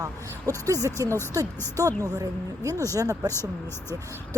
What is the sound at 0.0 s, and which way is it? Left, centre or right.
Speech, right.